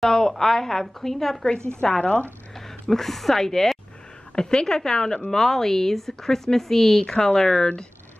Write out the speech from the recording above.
So I have cleaned up Gracie's saddle. I'm excited. I think I found Molly's Christmassy colored